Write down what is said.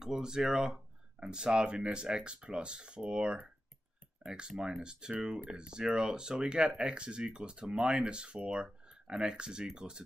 Equals 0, and solving this, x plus 4, x minus 2 is 0. So we get x is equals to minus 4 and x is equals to